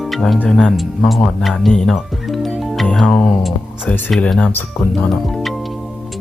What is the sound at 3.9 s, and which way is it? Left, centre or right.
Speech, left.